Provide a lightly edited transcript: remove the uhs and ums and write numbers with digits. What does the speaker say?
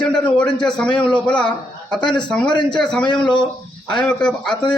అలెగ్జాండర్ను ఓడించే సమయం లోపల అతన్ని సంహరించే సమయంలో అతని